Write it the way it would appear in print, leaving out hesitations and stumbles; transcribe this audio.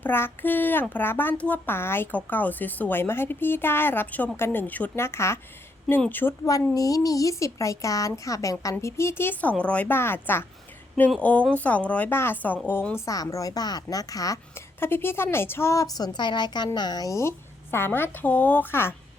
พระเครื่องพระบ้านทั่วไปเก่าๆสวยๆมาให้พี่ๆได้รับชมกัน 1 ชุดนะคะ 1 ชุดวันนี้มี 20 รายการค่ะ แบ่งปันพี่ๆที่ 200 บาทจ้ะ 1 องค์ 200 บาท 2 องค์ 300 บาทนะคะ ถ้าพี่ๆท่านไหนชอบสนใจรายการไหน สามารถโทรค่ะ